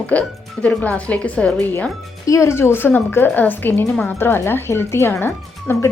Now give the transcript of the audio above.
നമുക്ക് ഇതൊരു ഗ്ലാസ്സിലേക്ക് സെർവ് ചെയ്യാം. ഈ ഒരു ജ്യൂസ് നമുക്ക് സ്കിന്നിന് മാത്രമല്ല ഹെൽത്തിയാണ്. നമുക്ക്.